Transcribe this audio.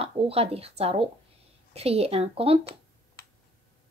وغادي يختاروا créer un compte.